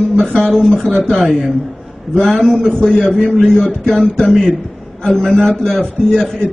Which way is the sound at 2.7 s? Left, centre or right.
Centre.